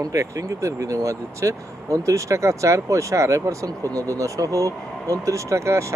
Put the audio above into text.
এক রিঙ্গিতের বিনিময় দিচ্ছে 29 টাকা 4 পয়সা, 2.5% প্রণোদনা সহ 29 টাকা।